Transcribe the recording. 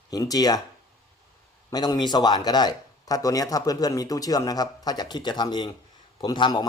หินเจีย ไม่ต้องมีสว่านก็ได้ ถ้าตัวนี้ถ้าเพื่อนๆมีตู้เชื่อมนะครับ ถ้าจะคิดจะทำเอง ผมทำออกมา